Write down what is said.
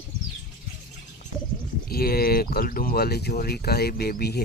ये कलडुम वाली जोड़ी का ही बेबी है।